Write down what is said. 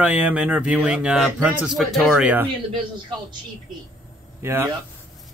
I am interviewing Princess Victoria. That's what we in the business call cheap heat. Yeah. Yep.